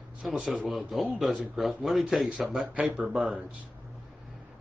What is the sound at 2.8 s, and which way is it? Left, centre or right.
Speech, centre.